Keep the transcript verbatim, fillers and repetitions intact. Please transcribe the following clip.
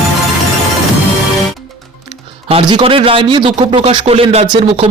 আরজিকরের রায় নিয়ে দুঃখ প্রকাশ করলেন রাজ্যের মুখ্যমন্ত্রী।